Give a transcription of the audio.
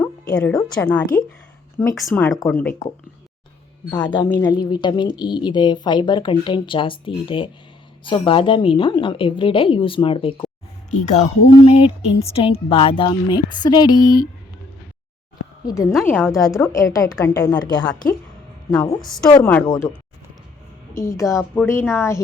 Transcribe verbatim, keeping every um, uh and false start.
ಎರಡು ಚೆನ್ನಾಗಿ ಮಿಕ್ಸ್ ಮಾಡ್ಕೊಳ್ಬೇಕು. ಬಾದಾಮಿನಲ್ಲಿ ವಿಟಮಿನ್ ಇ ಇದೆ, ಫೈಬರ್ ಕಂಟೆಂಟ್ ಜಾಸ್ತಿ ಇದೆ. ಸೊ ಬಾದಾಮಿನ ನಾವು every day use ಮಾಡಬೇಕು. ಈಗ home made instant ಬಾದಾಮ್ ಮಿಕ್ಸ್ ರೆಡಿ. ಇದನ್ನು ಯಾವುದಾದ್ರೂ ಏರ್ಟೈಟ್ ಕಂಟೈನರ್ಗೆ ಹಾಕಿ ನಾವು ಸ್ಟೋರ್ ಮಾಡ್ಬೋದು. ಈಗ ಪುಡಿನ.